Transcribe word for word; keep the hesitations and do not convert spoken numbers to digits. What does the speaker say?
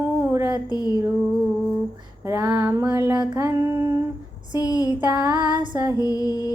મૂરતિ રૂપ, રામ લખન સીતા સહિત.